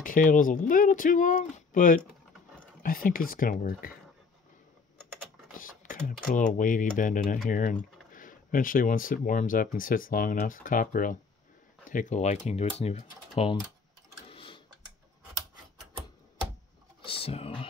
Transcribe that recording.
Cable's a little too long, but I think it's gonna work. Just kind of put a little wavy bend in it here, and eventually once it warms up and sits long enough, the copper will take a liking to its new home. So.